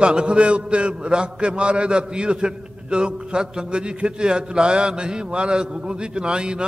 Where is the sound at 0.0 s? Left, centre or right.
Right.